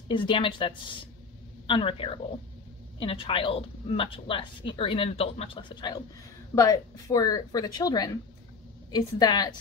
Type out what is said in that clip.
Is damage that's unrepairable in a child, much less, or in an adult, much less a child. But for the children, it's that